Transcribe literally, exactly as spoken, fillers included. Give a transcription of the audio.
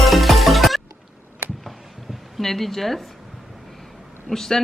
Ne diyeceğiz? Uçlarını.